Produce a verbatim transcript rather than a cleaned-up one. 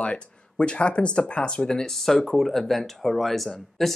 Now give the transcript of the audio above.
Light, which happens to pass within its so-called event horizon. This